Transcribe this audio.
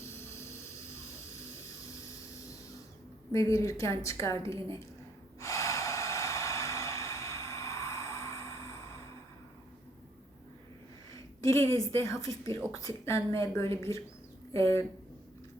Ve verirken çıkar dilini. Dilinizde hafif bir oksitlenme, böyle bir